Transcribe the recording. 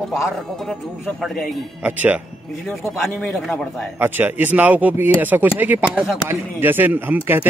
बाहर रखोगे तो धूप से फट जाएगी। अच्छा, इसलिए उसको पानी में ही रखना पड़ता है। अच्छा, इस नाव को भी ऐसा कुछ है कि पानी, जैसे हम कहते